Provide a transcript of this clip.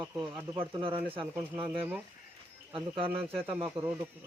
మాకు అడ్డుపడుతున్నారు అనేసి అనుకుంటున్నాం మేము. అందుకారణం చేత మాకు రోడ్డు.